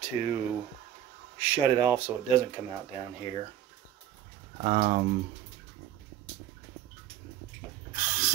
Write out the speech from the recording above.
to shut it off so it doesn't come out down here.